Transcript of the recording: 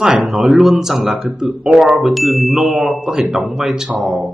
Phải nói luôn rằng là cái từ or với từ nor có thể đóng vai trò.